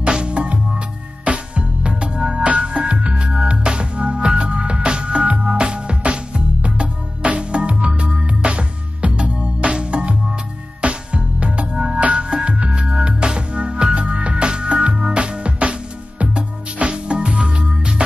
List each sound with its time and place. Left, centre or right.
0.2 s music: right
11.7 s music: centre
12.0 s music: right